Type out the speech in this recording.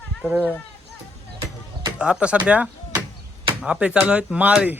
तर आता सध्या आपले चालू आहेत माळे.